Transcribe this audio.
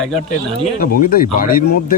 জায়গাতে দাঁড়িয়ে। ভঙ্গিদা, এই বাড়ির মধ্যে।